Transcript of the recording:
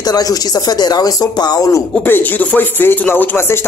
Na Justiça Federal em São Paulo. O pedido foi feito na última sexta.